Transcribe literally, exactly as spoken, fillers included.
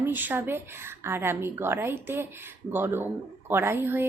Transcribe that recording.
নিরামিষ হবে। আর আমি কড়াইতে গরম কড়াই হয়ে।